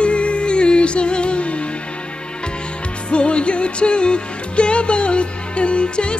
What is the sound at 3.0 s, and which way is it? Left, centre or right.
Music, left.